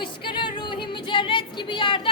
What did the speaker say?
Fışkırır ruhi mücerret gibi yerden.